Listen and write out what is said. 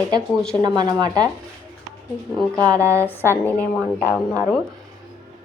అయితే కూర్చున్నాం అన్నమాట. ఇంకా ఆడ సన్నీనేమో అంటా ఉన్నారు.